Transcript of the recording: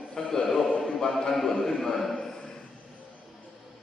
ถ้าเกิดโรคปัจจุบันทันด่วนขึ้นมา